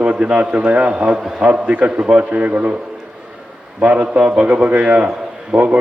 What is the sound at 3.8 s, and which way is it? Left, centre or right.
A man's voice, right.